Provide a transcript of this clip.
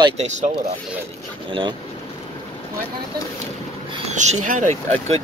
Like they stole it off the lady, you know? What happened? She had a good